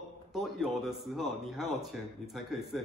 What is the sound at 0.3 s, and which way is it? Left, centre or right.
Speech, centre.